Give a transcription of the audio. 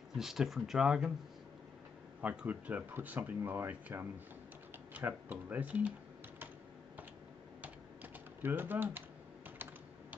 This different jargon. I could put something like Cappelletti Gerber.